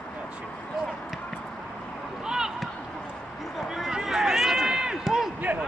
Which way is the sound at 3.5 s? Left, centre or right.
Centre.